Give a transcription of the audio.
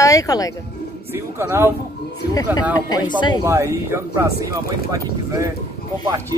Aí, colega. Siga o canal, siga o canal, pode pra bombar aí, joga pra cima, mãe pra quem quiser, compartilha.